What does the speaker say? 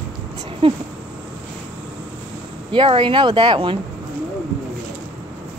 You already know that one. I know you know that.